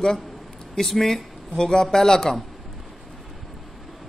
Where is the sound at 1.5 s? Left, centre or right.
Centre.